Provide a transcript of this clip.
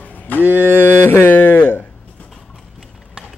Yeah.